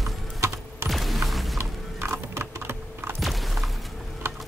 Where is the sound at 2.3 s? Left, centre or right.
Right.